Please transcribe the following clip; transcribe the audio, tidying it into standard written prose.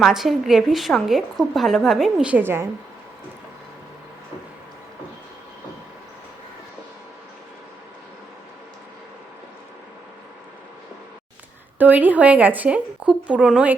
মাছের গ্রেভির সঙ্গে খুব ভালোভাবে মিশে যায়। তৈরি হয়ে গেছে খুব পুরনো।